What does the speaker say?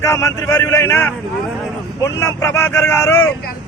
మంత్రివర్యులైన పొన్నం ప్రభాకర్ గారు.